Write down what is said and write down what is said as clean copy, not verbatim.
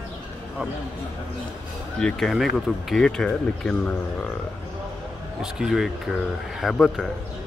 अब ये कहने को तो गेट है, लेकिन इसकी जो एक हैबत है।